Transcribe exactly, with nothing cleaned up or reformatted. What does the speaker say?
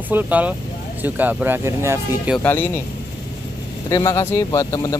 Full tol juga berakhirnya video kali ini. Terima kasih buat teman-teman.